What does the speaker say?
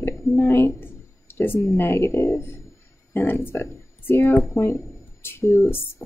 Ninth, just negative, and then it's about 0.2 squared.